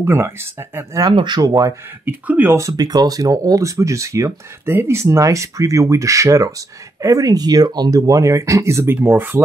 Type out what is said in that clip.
Organized, and I'm not sure why. It could be also because, you know, all the switches here, they have this nice preview with the shadows. Everything here on the OneUI is a bit more flat.